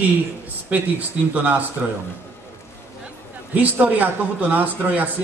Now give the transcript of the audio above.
Spätých s týmto nástrojom. História tohoto nástroja.